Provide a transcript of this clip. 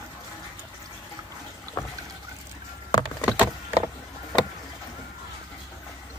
(no speech)